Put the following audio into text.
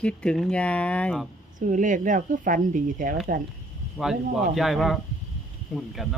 คิดถึงยาย ครับ ซื้อเลขแล้วคือฝันดีแท้ว่าซั่น ว่าจะบอกยายว่าหุ้นกันน